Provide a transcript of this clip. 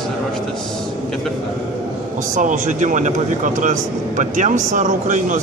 Ruoštis ketvirtfinaliui. O savo žaidimo nepavyko atrast patiems, ar Ukrainos?